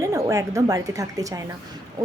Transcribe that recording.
না ও একদম বাড়িতে থাকতে চায় না। ও।